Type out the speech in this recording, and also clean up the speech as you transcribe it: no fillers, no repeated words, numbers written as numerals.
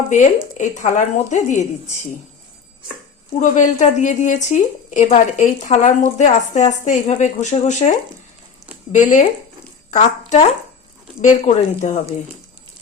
Bell এই থালার মধ্যে দিয়ে দিচ্ছি। পুরো বেলটা দিয়ে দিয়েছি। এবার এই থালার মধ্যে আস্তে আস্তে এইভাবে ঘষে ঘষে বেলের কাতটা বের করে নিতে হবে।